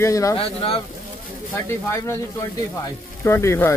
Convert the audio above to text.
ہے جناب؟ اے جناب، 35 نا جی، 25۔ 25۔